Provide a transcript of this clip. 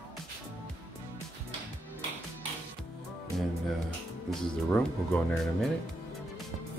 And this is the room. We'll go in there in a minute.